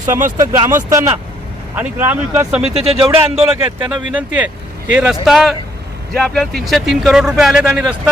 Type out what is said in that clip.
समस्त ग्रामस्थांना आणि ग्रामविकास समितीचे जेवढे आंदोलक आहेत त्यांना विनंती आहे की रस्ता जे आपल्याला 303 करोड रुपये आलेत आणि रस्ता.